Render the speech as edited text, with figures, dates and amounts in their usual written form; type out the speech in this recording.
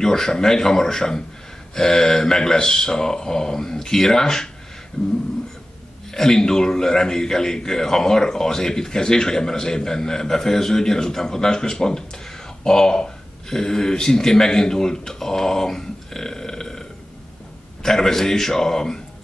Gyorsan megy, hamarosan meg lesz a kiírás. Elindul reméljük elég hamar az építkezés, hogy ebben az évben befejeződjön az utánpótlás központ. Szintén megindult a tervezés a